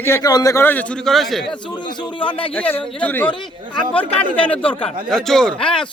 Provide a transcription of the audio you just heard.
কি একটা অন্যায় করা হয়েছে, চুরি করা হয়েছে? চুরি চুরি অনেক চুরি। আকবর কাটি দেনের দরকার। চোর। হ্যাঁ।